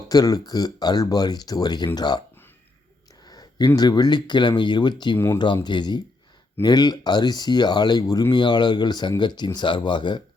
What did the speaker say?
பக்தர்களுக்கு அருள்பாலித்து வருகின்றார். இன்று வெள்ளிக்கிழமை 23ஆம் தேதி நெல் அரிசி ஆலை உரிமையாளர்கள் சங்கத்தின் சார்பாக.